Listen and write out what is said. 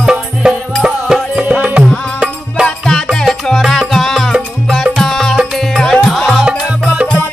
नाम बता दे छोरा गाम बता दे, नाम बता।